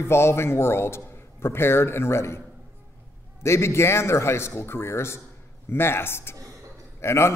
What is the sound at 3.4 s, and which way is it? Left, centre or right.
A man's voice, left.